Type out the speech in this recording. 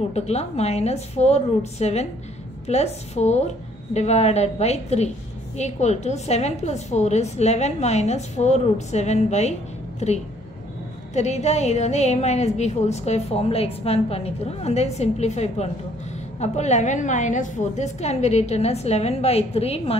போட்டுக்கலாம். Minus 4 root 7 plus 4 divided by 3 equal to 7 plus 4 is 11 minus 4 root 7 by 3. தெரியுதா? இது வந்து a minus b whole square ஃபார்மில் expand பண்ணிக்கிறோம். அந்த சிம்பிளிஃபை பண்ணுறோம். அப்போ 11 minus 4, this can be written as 11 by 3.